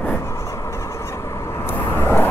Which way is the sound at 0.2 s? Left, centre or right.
Left.